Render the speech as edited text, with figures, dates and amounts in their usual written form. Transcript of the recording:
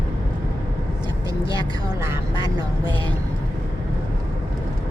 จะเป็นแยกข้าวหลามบ้านหนองแวง